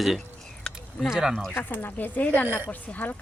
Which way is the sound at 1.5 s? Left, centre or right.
Left.